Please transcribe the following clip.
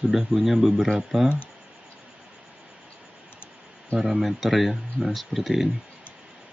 Sudah punya beberapa parameter ya. Nah, seperti ini.